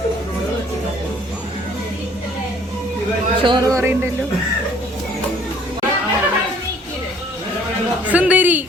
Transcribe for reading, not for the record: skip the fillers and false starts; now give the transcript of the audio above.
ചോറ് കുറയുണ്ടല്ലോ. സുന്ദരി.